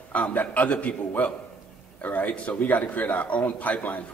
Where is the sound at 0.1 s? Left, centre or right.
Left.